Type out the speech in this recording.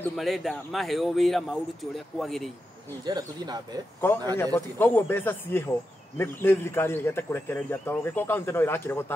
Andũ marenda maheo wĩra maũrute ũrĩa kwagĩrĩire. Njera tũthiĩ na mbere na ndereti ĩno. Koguo mbeca ciĩho, nĩ thirikari ĩregete kũrekereria, tondũ gĩkorwo kaunti no ĩrakĩrega.